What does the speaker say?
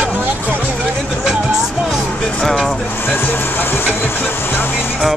Oh.